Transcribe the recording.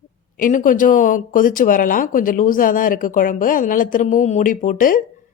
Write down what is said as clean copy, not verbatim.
இன்னும் கொஞ்சம் கொதித்து வரலாம். கொஞ்சம் லூஸாக தான் இருக்குது குழம்பு. அதனால் திரும்பவும் மூடி போட்டு.